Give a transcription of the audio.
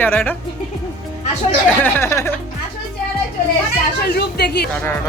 চেহারা এটা। আসল চেহারায় চলে এসেছে, আসল রূপ দেখি। টাটা।